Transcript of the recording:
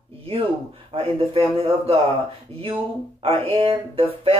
You are in the family of God. You are in the family.